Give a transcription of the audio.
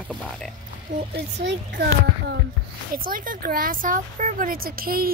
About it. Well, it's like a grasshopper, but it's a.